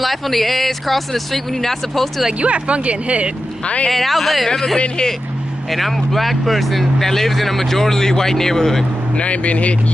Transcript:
Life on the edge, crossing the street when you're not supposed to. Like, you have fun getting hit. And I live. I've never been hit. And I'm a black person that lives in a majority white neighborhood. And I ain't been hit.